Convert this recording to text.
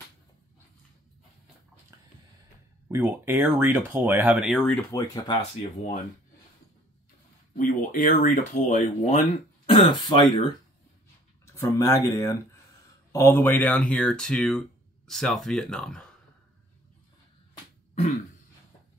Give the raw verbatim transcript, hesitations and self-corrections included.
We will air redeploy. I have an air redeploy capacity of one. We will air redeploy one fighter from Magadan all the way down here to South Vietnam.